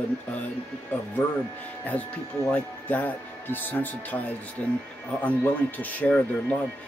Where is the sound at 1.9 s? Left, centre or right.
Left.